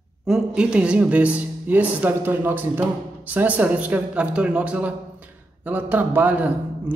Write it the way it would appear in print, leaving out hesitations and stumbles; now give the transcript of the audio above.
Um itemzinho desse. E esses da Victorinox, então, são excelentes, porque a Victorinox, ela trabalha